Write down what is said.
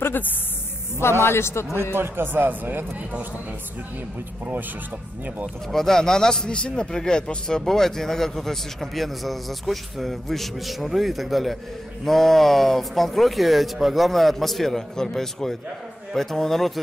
Прыгают, сломали что-то. Мы только за это, для того, чтобы с людьми быть проще, чтобы не было такого. Типа, да, на нас не сильно напрягает, просто бывает иногда кто-то слишком пьяный заскочит, вышибет шнуры и так далее. Но в панк-роке, типа, главная атмосфера, которая происходит. Поэтому народ.